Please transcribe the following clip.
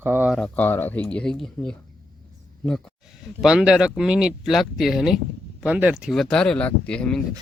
કારા કારા થઈ ગયા, થઈ ગયા. 15 મિનિટ લાગતી હે નહીં, 15થી વધારે લાગતી હે.